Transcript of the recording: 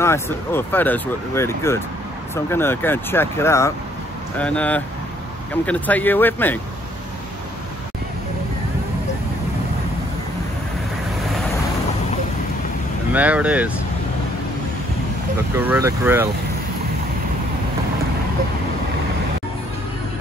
Nice. Oh, the photos look really good. So I'm gonna go and check it out, and I'm gonna take you with me. And there it is, the Gorilla Grill.